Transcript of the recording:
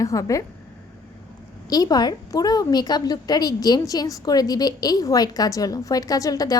হবে। এবার পুরো মেকআপ লুকটারই গেম চেঞ্জ করে দিবে এই হোয়াইট কাজল। হোয়াইট কাজলটা দেওয়া।